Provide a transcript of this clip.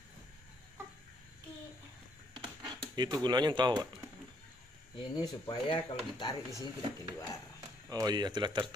Itu gunanya untuk apa, Pak? Ini supaya kalau ditarik di sini tidak keluar. Oh iya, tidak.